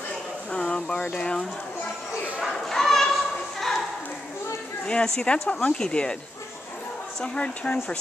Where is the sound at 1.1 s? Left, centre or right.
Centre.